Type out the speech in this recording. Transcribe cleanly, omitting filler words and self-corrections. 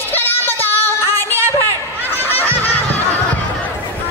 का नाम बताओ। आनिया भट्ट।